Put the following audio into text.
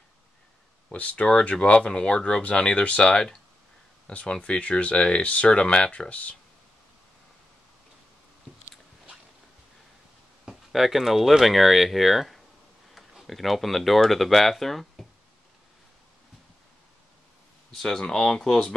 with storage above and wardrobes on either side. This one features a Serta mattress. Back in the living area here, we can open the door to the bathroom. This has an all-enclosed